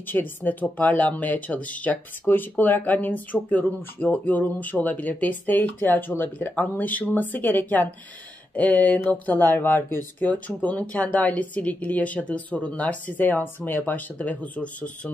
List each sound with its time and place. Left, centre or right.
0.0 s speech: left
10.2 s speech: centre